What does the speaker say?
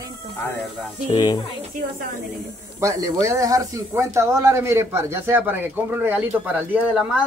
Ah, de verdad. Sí. Sí, gozaban del evento. Va, le voy a dejar $50, mire, ya sea para que compre un regalito para el Día de la Madre.